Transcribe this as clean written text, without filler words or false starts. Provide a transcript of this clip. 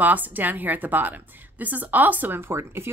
Embossed down here at the bottom. This is also important. If you